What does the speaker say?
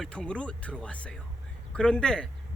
통으로 들어왔어요. 그런데